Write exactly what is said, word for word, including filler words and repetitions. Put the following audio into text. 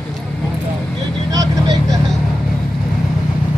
You're, you're not gonna make that.